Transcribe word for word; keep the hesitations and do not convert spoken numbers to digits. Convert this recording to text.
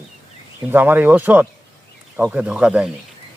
কিন্তু আমার এই ঔষধ কাউকে ধোকা দেয়নি।